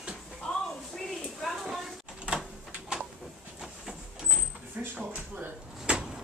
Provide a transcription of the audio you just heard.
Oh, sweetie, grandma wanted. De viskok.